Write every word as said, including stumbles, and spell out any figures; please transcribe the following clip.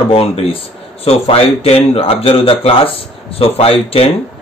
Boundaries. So five ten, observe the class. So five ten.